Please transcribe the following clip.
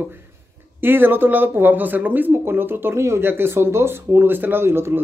Y del otro lado pues vamos a hacer lo mismo con el otro tornillo, ya que son dos, uno de este lado y el otro.